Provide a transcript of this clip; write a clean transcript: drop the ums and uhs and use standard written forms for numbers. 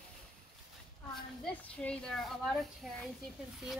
On this tree there are a lot of cherries. You can see.